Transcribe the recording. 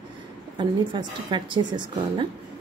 అన్నీ first cut చేసేసుకోవాలా.